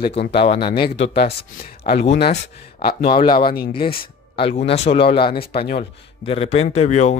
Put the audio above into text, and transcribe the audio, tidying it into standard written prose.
Le contaban anécdotas, algunas no hablaban inglés, algunas solo hablaban español. De repente vio